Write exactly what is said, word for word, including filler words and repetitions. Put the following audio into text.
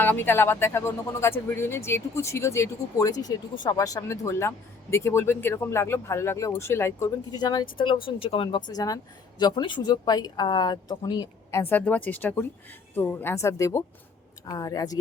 আগামীকাল আবার দেখাবো অন্য কোনো গাছের ভিডিও নিয়ে। যেটুকু ছিল, যেটুকু করেছি সেটুকু সবার সামনে ধরলাম। দেখে বলবেন কীরকম লাগলো। ভালো লাগলে অবশ্যই লাইক করবেন। কিছু জানার ইচ্ছে থাকলে অবশ্যই নিচে কমেন্ট বক্সে জানান। যখনই সুযোগ পাই তখনই অ্যান্সার দেওয়ার চেষ্টা করি, তো অ্যান্সার দেবো। আর আজকে।